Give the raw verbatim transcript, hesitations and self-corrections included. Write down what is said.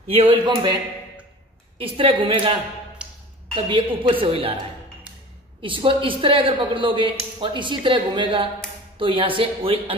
ये oil pump है, इस तरह घूमेगा तब ये ऊपर से ऑयल आ रहा है। इसको इस तरह अगर पकड़ लोगे और इसी तरह घूमेगा तो यहाँ से ऑयल।